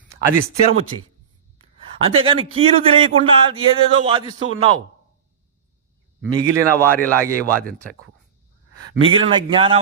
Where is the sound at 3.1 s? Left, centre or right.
Right.